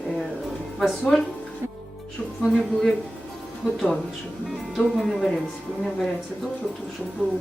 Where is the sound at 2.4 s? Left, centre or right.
Centre.